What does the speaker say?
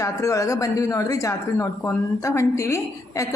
ಜಾತ್ರೆ ಒಳಗೆ ಬಂದೀವಿ ನೋಡ್ರಿ. ಜಾತ್ರೆ ನೋಡ್ಕೊಂತ ಹೊಂಟೀವಿ. ಯಾಕೆ.